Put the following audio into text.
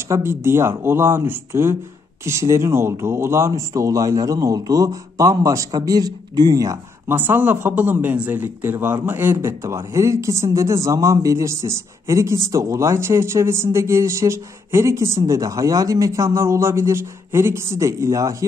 Bir diyar, olağanüstü kişilerin olduğu, olağanüstü olayların olduğu bambaşka bir dünya. Masalla Fable'ın benzerlikleri var mı? Elbette var. Her ikisinde de zaman belirsiz. Her ikisi de olay çerçevesinde gelişir. Her ikisinde de hayali mekanlar olabilir. Her ikisi de ilahi.